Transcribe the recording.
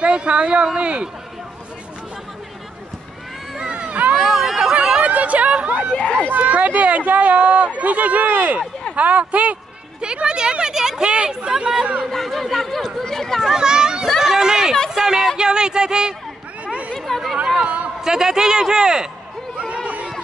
非常用力。啊！赶快，赶快追球！快点，快点，加油！踢进去，好，踢！踢，快点，快点，踢！射门，挡住，挡住，直接挡！用力，上面用力，再踢，再踢进去。